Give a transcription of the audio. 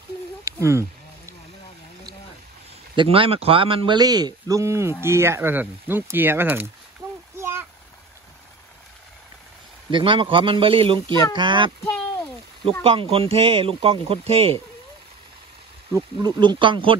เด็กน้อยมาขอมันเบอรี่ ลุงเกียร์ว่าซั่น ลุงเกียร์ว่าซั่น ลุงเกียร์ เด็กน้อยมาขอมันเบอรี่ลุงเกียรติครับ เท่ ลุงก้องคนเท่ ลุงก้องคนเท่ ลุงก้องโคตร